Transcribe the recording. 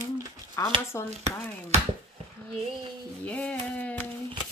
Amazon Prime. Yay! Yay!